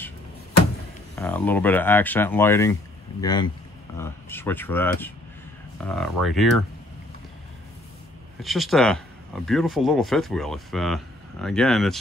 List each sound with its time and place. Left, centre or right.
1.1 s speech: centre
8.4 s speech: centre